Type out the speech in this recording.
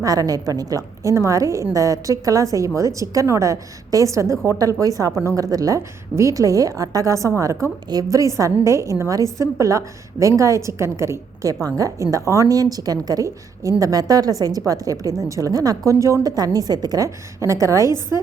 Marinate பண்ணிக்கலாம். இந்த மாதிரி இந்த ட்ரிக்கெல்லாம் செய்யும்போது சிக்கனோட டேஸ்ட் வந்து ஹோட்டல் போய் சாப்பிட்ணுங்கிறது இல்லை, வீட்டிலையே அட்டகாசமாக இருக்கும். எவ்ரி சண்டே இந்த மாதிரி சிம்பிளாக வெங்காய சிக்கன் கறி கேட்பாங்க. இந்த ஆனியன் சிக்கன் கறி இந்த மெத்தடில் செஞ்சு பார்த்துட்டு எப்படி இருந்துன்னு சொல்லுங்கள். நான் கொஞ்சோண்டு தண்ணி சேர்த்துக்கிறேன். எனக்கு ரைஸு.